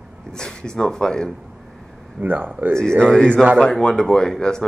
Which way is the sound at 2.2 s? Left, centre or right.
Right.